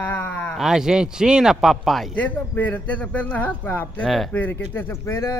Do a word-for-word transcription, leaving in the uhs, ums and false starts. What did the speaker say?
Argentina, papai. Terça-feira, terça-feira nós já sabemos. Terça-feira, é. Que terça-feira.